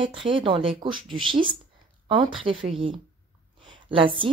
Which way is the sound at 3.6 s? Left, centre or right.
Right.